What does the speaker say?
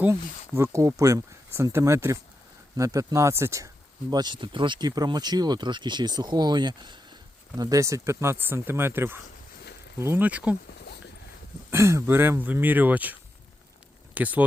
Викопуємо сантиметрів на 15. Бачите, трошки промочило, трошки ще й сухого є. На 10-15 сантиметрів луночку. Беремо вимірювач кислот.